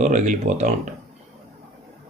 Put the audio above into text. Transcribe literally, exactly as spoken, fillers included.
రగిలిపోతూ ఉంటాం.